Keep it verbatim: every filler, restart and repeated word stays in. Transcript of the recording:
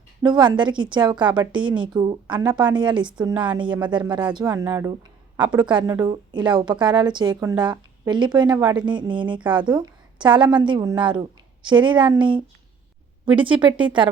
నువ్వు అందరికి ఇచ్చావు కాబట్టి నీకు అన్నపానీయాలు ఇస్తున్నా అని యమధర్మరాజు అన్నాడు. అప్పుడు కర్ణుడు, ఇలా ఉపకారాలు చేయకుండా వెళ్ళిపోయిన వాడిని నేనే కాదు, చాలామంది ఉన్నారు. శరీరాన్ని విడిచిపెట్టి తర్వాత.